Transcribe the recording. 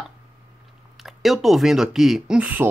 Eu tô vendo aqui um só.